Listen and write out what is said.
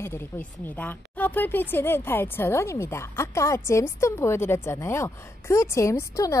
해드리고 있습니다. 퍼플 피치는 8,000원입니다. 아까 잼스톤 보여드렸잖아요. 그 잼스톤.